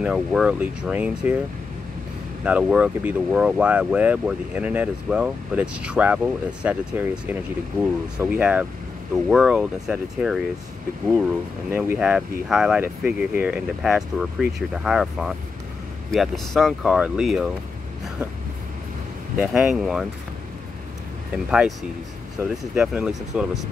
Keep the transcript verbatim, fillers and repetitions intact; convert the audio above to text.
Their worldly dreams here. Now the world could be the World Wide Web or the internet as well, but it's travel, it's Sagittarius energy, the guru. So we have the world in Sagittarius, the guru, and then we have the highlighted figure here in the pastor or preacher, the Hierophant. We have the sun card, Leo, the hang one in Pisces. So this is definitely some sort of a